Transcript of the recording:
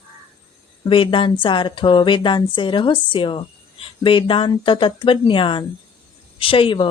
वेदांचा अर्थ, वेदांचे रहस्य, वेदांत तत्वज्ञान, शैव.